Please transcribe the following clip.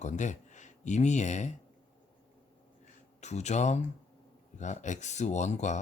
건데 임의의 두 점, 그러니까 x1과